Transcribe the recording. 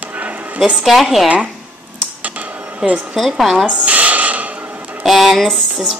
This guy here, who is completely pointless, and this is